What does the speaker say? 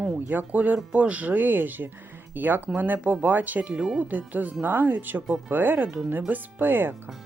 Я колір пожежі. Як мене побачать люди, то знають, що попереду небезпека.